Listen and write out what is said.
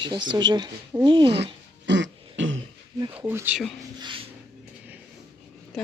Зараз уже. Ні, не хочу.